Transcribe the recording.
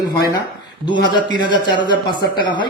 হয় না, 2000, 3000, 4000, 5000 টাকা হয়।